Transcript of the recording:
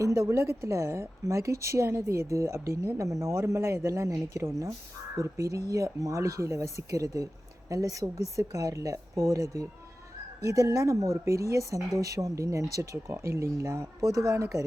இந்த உலகத்தில் மகிழ்ச்சியானது எது அப்படின்னு நம்ம நார்மலாக எதெல்லாம் நினைக்கிறோன்னா, ஒரு பெரிய மாளிகையில் வசிக்கிறது, நல்ல சொகுசு காரில் போகிறது, இதெல்லாம் நம்ம ஒரு பெரிய சந்தோஷம் அப்படின்னு நினச்சிட்ருக்கோம் இல்லைங்களா? பொதுவான கருத்து.